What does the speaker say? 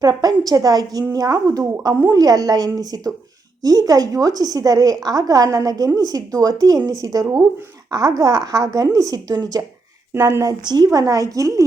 ಪ್ರಪಂಚದ ಇನ್ಯಾವುದೂ ಅಮೂಲ್ಯ ಅಲ್ಲ ಎನ್ನಿಸಿತು. ಈಗ ಯೋಚಿಸಿದರೆ ಆಗ ನನಗೆನ್ನಿಸಿದ್ದು ಅತಿ ಎನ್ನಿಸಿದರೂ ಆಗ ಹಾಗನ್ನಿಸಿದ್ದು ನಿಜ. ನನ್ನ ಜೀವನ ಇಲ್ಲಿ.